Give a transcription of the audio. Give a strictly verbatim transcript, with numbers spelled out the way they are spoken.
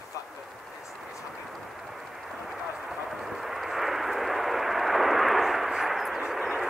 Fuck, but it's, it's fucking.